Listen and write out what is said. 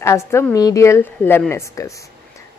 as the medial lemniscus.